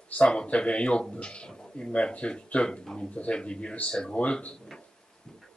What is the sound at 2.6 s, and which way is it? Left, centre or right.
Speech, centre.